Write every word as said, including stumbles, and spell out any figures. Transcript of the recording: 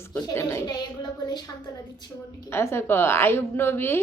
করতে নাই। সেটাই সেটাই, এগুলো বলে সান্ত্বনা দিচ্ছে মনকে। আচ্ছা ক, আইয়ুব নবী।